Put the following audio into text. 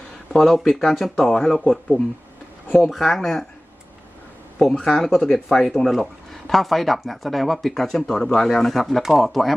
พอเราปิดการเชื่อมต่อให้เรากดปุ่ม Home ค้างนะฮะ ปุ่มค้างแล้วก็สะเก็ดไฟตรง dialog ถ้าไฟดับเนี่ยแสดงว่าปิดการเชื่อมต่อเรียบร้อยแล้วนะครับ แล้วก็ตัวแอป